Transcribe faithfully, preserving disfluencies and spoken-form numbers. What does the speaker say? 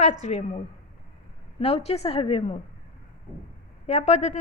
पाचवे मूळ, नऊचे सहावे मूळ. या पद्धतीने.